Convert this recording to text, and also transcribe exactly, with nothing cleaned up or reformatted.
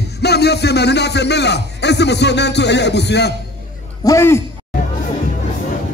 Maame Afie Manu na afei Mela esi mo so na nto ɛyɛ abusua. Wei.